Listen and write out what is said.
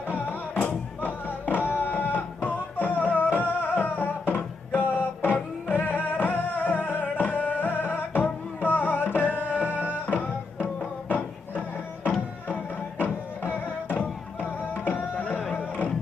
(no speech)